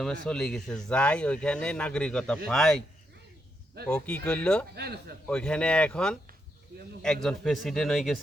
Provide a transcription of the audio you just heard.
চলে গেছে, যাই ওইখানে নাগরিকতা পাই। ও কি করলো, ওইখানে এখন একজন প্রেসিডেন্ট হয়ে গেছে।